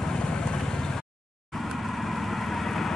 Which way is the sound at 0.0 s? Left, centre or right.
Centre.